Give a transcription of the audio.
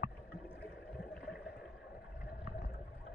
(no speech)